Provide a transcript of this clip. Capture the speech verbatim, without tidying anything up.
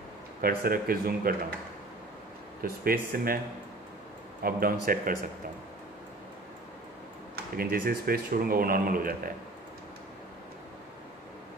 Cursor रख के zoom कर रहा हूँ तो स्पेस से मैं up down set कर सकता हूँ, लेकिन जैसे स्पेस छोड़ूंगा वो नॉर्मल हो जाता है।